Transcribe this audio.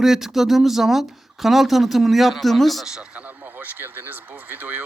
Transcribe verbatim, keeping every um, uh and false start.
Buraya tıkladığımız zaman kanal tanıtımını yaptığımız Arkadaşlar, kanalıma hoş geldiniz. Bu videoyu